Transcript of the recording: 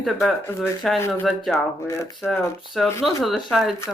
Тебе, звичайно, затягує. Це от все одно залишається.